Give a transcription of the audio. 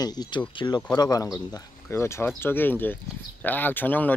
이쪽 길로 걸어가는 겁니다. 그리고 저쪽에 이제 쫙 저녁.